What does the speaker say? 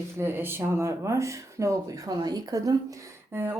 Eşyalar var. Lavaboyu falan yıkadım.